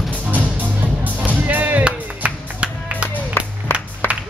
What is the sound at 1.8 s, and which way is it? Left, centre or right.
Music, right.